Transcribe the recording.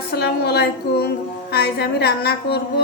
আসসালামু আলাইকুম। আজ আমি রান্না করব।